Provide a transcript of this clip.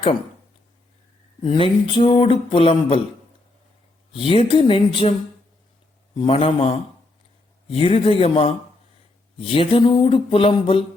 வணக்கம். நெஞ்சோடு புலம்பல். எது நெஞ்சம்? மனமா? இருதயமா? எதனோடு புலம்பல்?